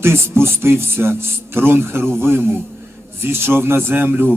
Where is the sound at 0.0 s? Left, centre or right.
Right.